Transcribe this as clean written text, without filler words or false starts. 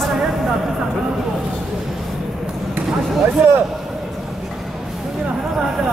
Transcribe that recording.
나이스.